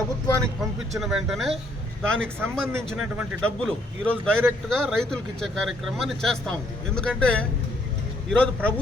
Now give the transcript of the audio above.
ప్రభుత్వానికి పంపించిన వెంటనే దానికి సంబంధించినటువంటి డబ్బులు ఈరోజు డైరెక్ట్గా రైతులకు ఇచ్చే కార్యక్రమాన్ని చేస్తూ ఉంది. ఎందుకంటే ఈరోజు